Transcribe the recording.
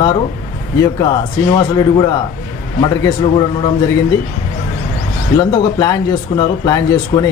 ఈ యొక్క శ్రీనివాసరెడ్డి కూడా మర్డర్ కేసులో కూడా ఉండడం జరిగింది. వీళ్ళంతా ఒక ప్లాన్ చేసుకున్నారు. ప్లాన్ చేసుకొని.